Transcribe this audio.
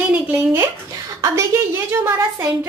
निकलेंगे। अब देखिए ये जो हमारा सेंटर